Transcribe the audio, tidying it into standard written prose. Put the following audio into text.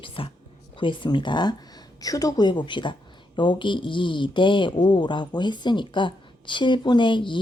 14 구했습니다. Q도 구해봅시다. 여기 2 대 5라고 했으니까 7분의 2.